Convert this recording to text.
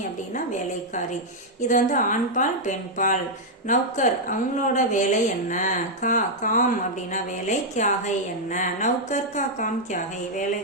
அப்படின்னா வேலைக்காரி. இது வந்து ஆண்பால் பெண்பால். நௌக்கர் அவங்களோட வேலை என்ன? காம் அப்படின்னா வேலை, கியாகை என்ன? நௌக்கர் கா காம் கியாகை, வேலை.